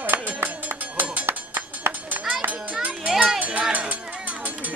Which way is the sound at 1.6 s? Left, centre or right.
Right.